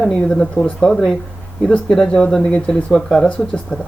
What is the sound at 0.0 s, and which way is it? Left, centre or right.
Speech, centre.